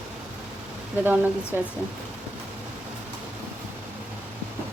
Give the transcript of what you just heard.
এটাতে অন্য কিছু আছে।